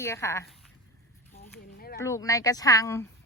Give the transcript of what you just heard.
ค่ะ มองเห็นไหมล่ะ ปลูกในกระชัง